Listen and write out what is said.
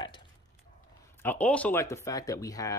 I also like the fact that we have